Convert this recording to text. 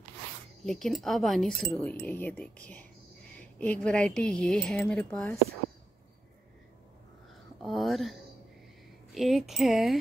लेकिन अब आनी शुरू हुई है। ये देखिए, एक वैरायटी ये है मेरे पास और एक है।